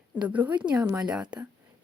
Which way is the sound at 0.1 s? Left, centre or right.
Centre.